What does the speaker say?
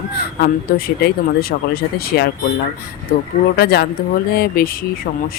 তো সেটাই তোমাদের সকলের সাথে শেয়ার করলাম। তো পুরোটা জানতে হলে বেশি সমস্যা।